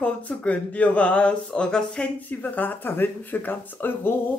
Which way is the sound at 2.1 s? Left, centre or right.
Left.